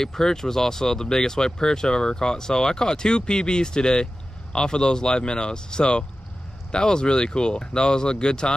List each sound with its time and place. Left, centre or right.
0.0 s speech: centre